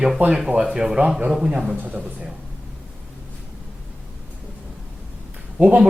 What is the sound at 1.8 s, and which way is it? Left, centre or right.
Speech, right.